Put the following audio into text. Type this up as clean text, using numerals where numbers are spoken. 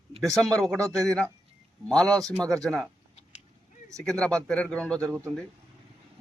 December 1వ తేదీన మాలల సింహగర్జన సికింద్రాబాద్ పెరేడ్ గ్రౌండ్లో జరుగుతుంది.